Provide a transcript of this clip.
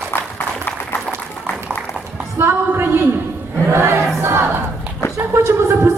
Слава Україні! Героям слава! Ще хочемо запросити.